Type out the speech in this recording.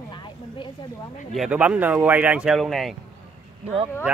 Lại mình vi sao được không? Giờ tôi bấm quay ra sao luôn nè. Được.